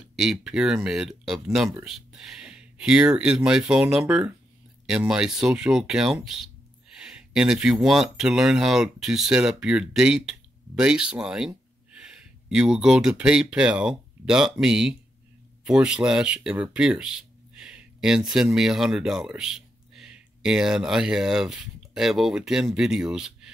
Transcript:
A pyramid of numbers. Here is my phone number and my social accounts. And if you want to learn how to set up your date baseline, you will go to paypal.me/everettpierce and send me $100. And I have over 10 videos